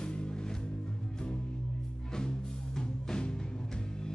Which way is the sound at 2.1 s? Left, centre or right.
Centre.